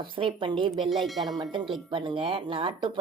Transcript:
Subscribe பண்ணி bell ஐக்கானை மட்டும் கிளிக் பண்ணுங்கள். நாட்டு.